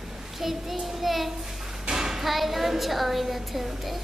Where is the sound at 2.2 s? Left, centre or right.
Centre.